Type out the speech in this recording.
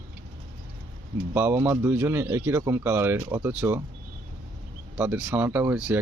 বাবা মা দুইজনে একই রকম কালারের, অথচ তাদের ছানাটা হয়েছে।